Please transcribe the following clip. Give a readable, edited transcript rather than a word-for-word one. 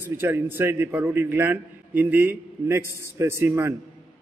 Which are inside the parotid gland in the next specimen.